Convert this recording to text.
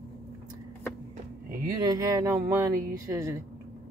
You didn't have no money, you should.